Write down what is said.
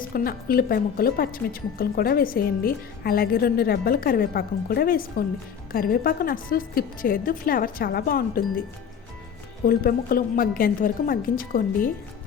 వేసుకున్న ఉల్లిపాయ ముక్కలు, పచ్చిమిర్చి ముక్కలు కూడా వేసేయండి. అలాగే 2 రెబ్బలు కరివేపాకును కూడా వేసుకోండి. కరివేపాకును అస్సలు స్కిప్ చేయొద్దు, ఫ్లేవర్ చాలా బాగుంటుంది. ఉల్లిపాయ ముక్కలు మగ్గేంత వరకు మగ్గించుకోండి.